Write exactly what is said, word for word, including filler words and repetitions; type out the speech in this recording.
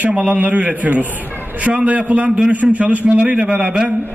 Yaşam alanları üretiyoruz. Şu anda yapılan dönüşüm çalışmalarıyla beraber.